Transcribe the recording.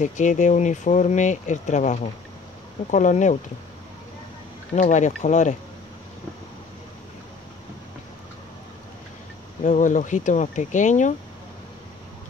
Se quede uniforme el trabajo. Un color neutro, no varios colores. Luego el ojito más pequeño.